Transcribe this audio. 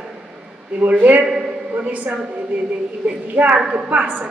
De volver con esa, de investigar qué pasa.